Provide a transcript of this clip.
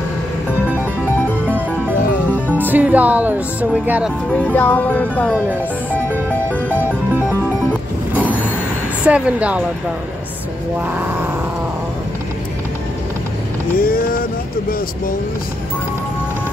$2, so we got a $3 bonus. $7 bonus. Wow. Yeah, not the best bonus.